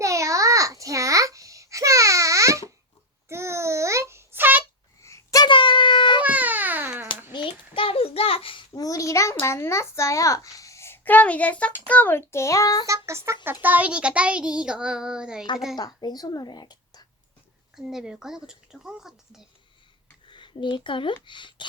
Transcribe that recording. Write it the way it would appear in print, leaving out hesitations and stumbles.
돼요. 자, 하나, 둘, 셋. 짜잔! 우와! 밀가루가 물이랑 만났어요. 그럼 이제 섞어볼게요. 섞어 섞어 떨리가 떨리고 떨리가. 아, 맞다. 왼손으로 해야겠다. 근데 밀가루가 좀 적은 것 같은데. 밀가루?